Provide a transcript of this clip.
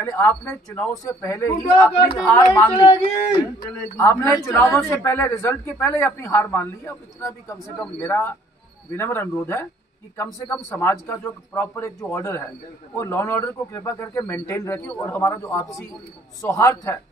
आपने चुनाव से पहले ही अपनी हार मान ली, आपने चुनावों से पहले, रिजल्ट के पहले ही अपनी हार मान ली। अब इतना भी कम से कम मेरा विनम्र अनुरोध है कि कम से कम समाज का जो प्रॉपर एक जो ऑर्डर है, वो law and order को कृपा करके मेंटेन रखें और हमारा जो आपसी सौहार्द है।